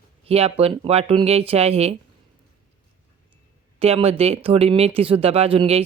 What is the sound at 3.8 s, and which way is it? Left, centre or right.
Speech, right.